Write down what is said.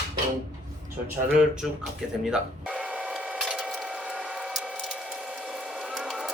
그런 절차를 쭉 갖게 됩니다.